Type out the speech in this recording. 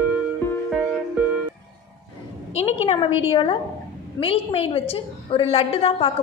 இன்றைக்கி நம்ம வீடியோவில் மில்க் மெய்ட் வச்சு ஒரு லட்டு தான் பார்க்க.